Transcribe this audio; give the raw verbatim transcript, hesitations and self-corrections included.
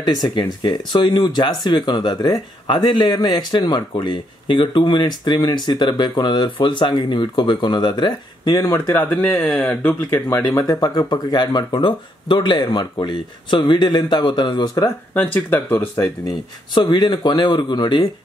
Thirty ಸೆಕೆಂಡ್ಸ್ಗೆ. So ನೀವು ಜಾಸ್ತಿ ಬೇಕು ಅನ್ನೋದಾದ್ರೆ ಅದೇ ಲೇಯರ್ನ ಎಕ್ಸ್ಟೆಂಡ್ ಮಾಡ್ಕೊಳ್ಳಿ. ಈಗ two minutes three minutes ಈ ಥರ ಬೇಕು ಅನ್ನೋದಾದ್ರೆ ಫುಲ್ ಸಾಂಗಿಗೆ ನೀವು ಇಟ್ಕೋಬೇಕು ಅನ್ನೋದಾದ್ರೆ ನೀವೇನು ಮಾಡ್ತೀರಾ, ಅದನ್ನೇ ಡೂಪ್ಲಿಕೇಟ್ ಮಾಡಿ ಮತ್ತೆ ಪಕ್ಕಕ್ಕೆ ಪಕ್ಕಕ್ಕೆ ಆ್ಯಡ್ ಮಾಡಿಕೊಂಡು ದೊಡ್ಡ ಲೇಯರ್ ಮಾಡ್ಕೊಳ್ಳಿ. So video length ಆಗುತ್ತೆ ಅನ್ನೋದಕ್ಕೋಸ್ಕರ ನಾನು ಚಿಕ್ಕದಾಗಿ ತೋರಿಸ್ತಾ ಇದ್ದೀನಿ. ಸೊ ವಿಡಿಯೋನ ಕೊನೆವರೆಗೂ ನೋಡಿ.